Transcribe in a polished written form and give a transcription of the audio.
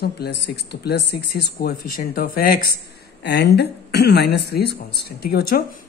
Plus 6, तो plus 6 is coefficient of x and minus 3 is constant, ठीक है बच्चों।